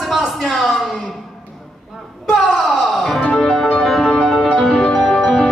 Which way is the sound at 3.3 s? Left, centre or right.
Centre.